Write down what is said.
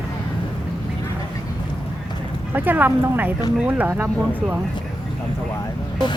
เขาจะลำตรงไหนตรงนู้นเหรอลำบวงสรวง ทำถวาย รูป